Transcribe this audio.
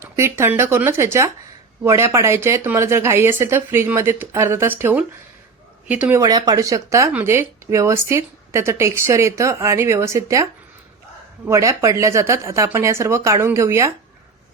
पीठ थंड करूनच ह्याच्या वड्या पाडायच्या आहेत. तुम्हाला जर घाई असेल तर फ्रीजमध्ये अर्धा तास ठेवून ही तुम्ही वड्या पाडू शकता, म्हणजे व्यवस्थित त्याचं टेक्स्चर येतं आणि व्यवस्थित त्या वड्या पडल्या जातात. आता आपण ह्या सर्व काढून घेऊया.